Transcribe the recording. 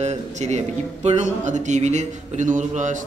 ചിരി. അപ്പം ഇപ്പോഴും അത് TV-യിൽ ഒരു 100 പ്രാവശ്യം.